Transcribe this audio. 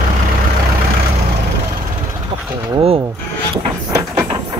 โอ้โห